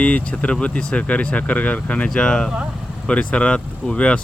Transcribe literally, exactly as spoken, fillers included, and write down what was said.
छत्रपती सहकारी साखर कारखान्याच्या परिसरात उभे.